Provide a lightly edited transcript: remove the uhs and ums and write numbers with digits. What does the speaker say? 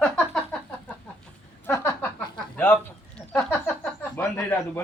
જપ. બંધ થઈ જા તું.